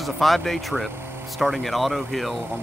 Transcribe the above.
This is a 5-day trip starting at Otto Hill on